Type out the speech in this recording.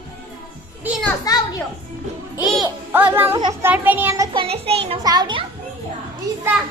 Dinosaurio. Y hoy vamos a estar peleando con este dinosaurio.